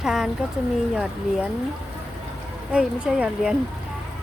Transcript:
คารก็จะมีหยอดเหรียญ เอ้ยไม่ใช่หยอดเหรียญ